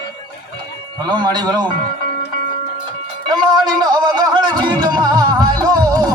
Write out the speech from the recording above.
ભલો માડી ભલો. માડી નવગહણ જીતમાં હાલો.